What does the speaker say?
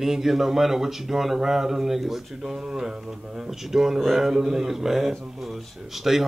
You ain't getting no money, what you doing around them niggas? What you doing around them, man? What you doing around them niggas, man? Some bullshit. Stay